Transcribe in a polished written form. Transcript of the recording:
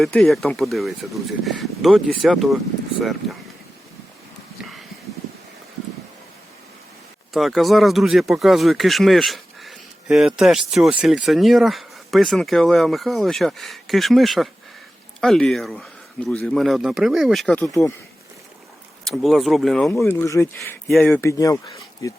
Зайти, як там подивитися, друзі, до 10 серпня. Так, а зараз, друзі, я показую кишмиш теж цього селекціонера, писанки Олега Михайловича, кишмиша Алєру. Друзі, в мене одна прививочка тут була зроблена, воно він лежить, я його підняв. І